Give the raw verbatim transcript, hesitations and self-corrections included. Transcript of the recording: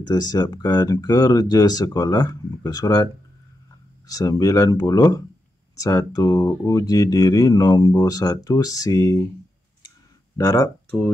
Kita siapkan kerja sekolah muka surat sembilan puluh satu, uji diri nombor satu C darab.